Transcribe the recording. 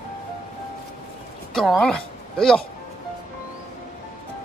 干完了，别要。